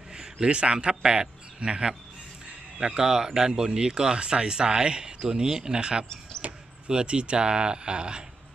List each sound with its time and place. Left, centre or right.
0.1 s a man's voice: right
2.8 s a man's voice: right
6.4 s a sound: right
6.9 s speech: right